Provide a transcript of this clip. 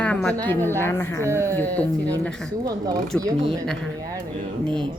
มากินร้านอาหารอยู่ตรงนี้นะคะ จุดนี้นะคะ นี่